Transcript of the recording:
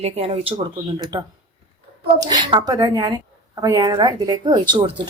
ഇതിലേക്ക് ഞാൻ ഒഴിച്ച് കൊടുക്കുന്നുണ്ട് കേട്ടോ. അപ്പോൾ ഞാനതാ ഇതിലേക്ക് ഒഴിച്ച് കൊടുത്തിട്ടുണ്ട്.